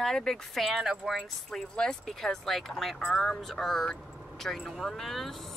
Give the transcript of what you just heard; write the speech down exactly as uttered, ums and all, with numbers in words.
Not a big fan of wearing sleeveless because like my arms are ginormous.